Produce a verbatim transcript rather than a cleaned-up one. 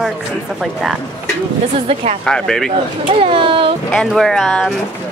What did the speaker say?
And stuff like that. This is the captain. Hi, baby. Hello. And we're um.